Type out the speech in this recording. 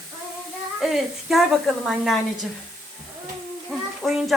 Evet, gel bakalım anneanneciğim. Oyuncak.